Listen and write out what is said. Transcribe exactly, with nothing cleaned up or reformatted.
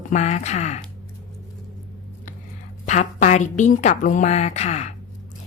มาค่ะ พับปลายริบบิ้นกลับลงมาค่ะ